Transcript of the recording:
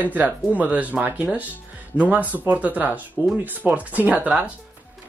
Tirar uma das máquinas, não há suporte atrás. O único suporte que tinha atrás.